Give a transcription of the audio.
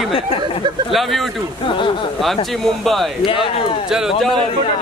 Love you to आमची Mumbai, love you. चलो जाओ.